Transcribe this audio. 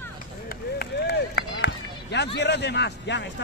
Jan, cierras de más. Jan, está.